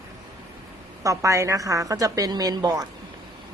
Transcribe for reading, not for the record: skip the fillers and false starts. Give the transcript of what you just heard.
ต่อไปนะคะก็จะเป็นเมนบอร์ด